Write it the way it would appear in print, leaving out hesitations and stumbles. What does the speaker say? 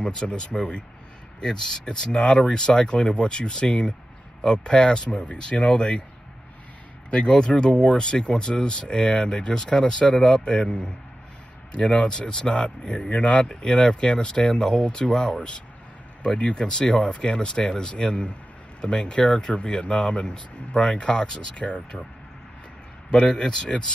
Moments in this movie. It's not a recycling of what you've seen of past movies. You know, they go through the war sequences and they just kind of set it up, and you know, it's not, you're not in Afghanistan the whole 2 hours, but you can see how Afghanistan is in the main character, Vietnam, and Brian Cox's character. But it's